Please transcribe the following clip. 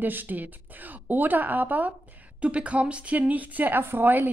Steht. Oder aber du bekommst hier nicht sehr erfreuliche.